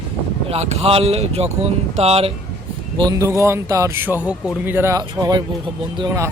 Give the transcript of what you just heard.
রাখাল যখন তার বন্ধুগণ, তার সহকর্মী যারা সবাই বন্ধু যখন।